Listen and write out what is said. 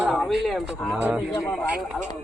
આવી લે એમ તો.